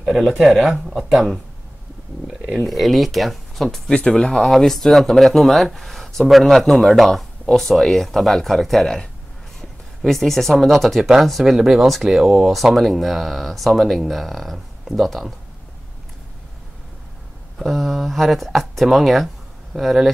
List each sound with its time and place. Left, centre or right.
0.2 s speech: centre
0.5 s speech: centre
2.2 s a sound: centre
2.6 s speech: centre
3.9 s speech: centre
17.6 s speech: centre